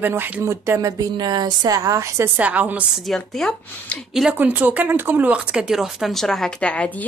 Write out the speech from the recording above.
واحد المدة ما بين ساعة حتى ساعة ونص ديال الطياب. الا كنتو كان عندكم الوقت كديروه في طنجره هكذا عادية.